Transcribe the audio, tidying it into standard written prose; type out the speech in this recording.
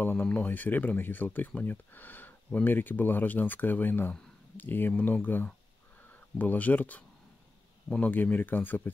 Она много и серебряных, и золотых монет. В Америке была гражданская война, и много было жертв. Многие американцы.